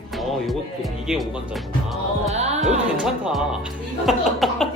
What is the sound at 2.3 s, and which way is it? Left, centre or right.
Speech, right.